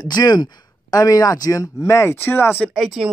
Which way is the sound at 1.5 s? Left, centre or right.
Left.